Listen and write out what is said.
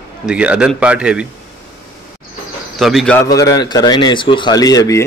देखिए अदंत पार्ट है अभी, तो अभी गाफ वगैरह कराई नहीं इसको, खाली है अभी ये।